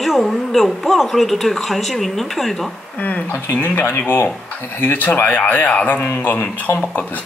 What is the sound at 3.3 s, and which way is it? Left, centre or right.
Speech, left.